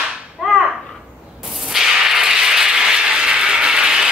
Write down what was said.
Ah!